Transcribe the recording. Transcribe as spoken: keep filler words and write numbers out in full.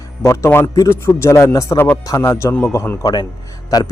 বর্তমান পিরোজপুর জেলার নেসারাবাদ থানা জন্মগ্রহণ করেন। তার।